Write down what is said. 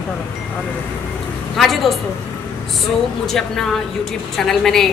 हाँ जी दोस्तों, सो मुझे अपना यूट्यूब चैनल मैंने।